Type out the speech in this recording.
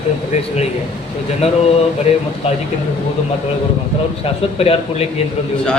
ಪ್ರದೇಶಗಳಿಗೆ ಸೊ ಜನರು ಬರೀ ಮತ್ತು ಕಾಳಜಿ ಕೇಂದ್ರ ಹೋಗೋದು ಮತ್ತು ಒಳಗೆ ಬರೋದು ಅಂತಾರೆ. ಅವ್ರಿಗೆ ಶಾಶ್ವತ ಪರಿಹಾರ ಕೊಡ್ಲಿಕ್ಕೆ ಏನಾರ ಒಂದು ಯೋಜನೆ?